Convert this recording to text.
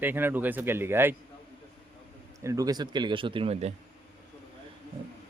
এখানে ঢুকাইছো কে লিগা? এই ঢুকাইছো কে লিগা সুতির মধ্যে?